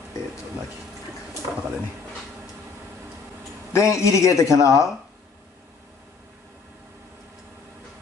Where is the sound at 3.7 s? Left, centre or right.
Left.